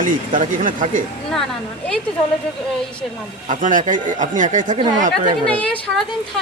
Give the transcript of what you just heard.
মালিক তারা কি এখানে থাকে? না না না, এই তো জলযোগ ইসের মালিক। আপনারা একাই, আপনি একাই থাকেন না আপনারা একা থাকি না, এ সারাদিন।